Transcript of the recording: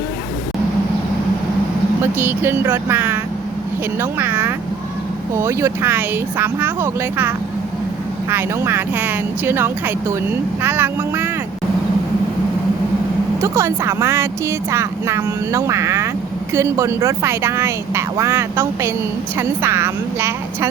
เมื่อกี้ขึ้นรถมาเห็นน้องหมา โหหยุดถ่าย 356 เลยค่ะ ถ่ายน้องหมาแทนชื่อน้องไข่ตุนน่ารักมาก ๆ ทุกคนสามารถที่จะนำน้องหมาขึ้นบนรถไฟได้ แต่ว่าต้องเป็นชั้น 3 และชั้น